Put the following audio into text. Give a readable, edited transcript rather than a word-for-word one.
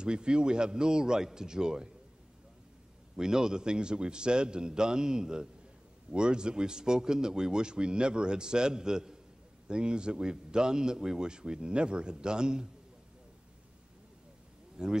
We feel we have no right to joy. We know the things that we've said and done, the words that we've spoken that we wish we never had said, the things that we've done that we wish we'd never had done. And we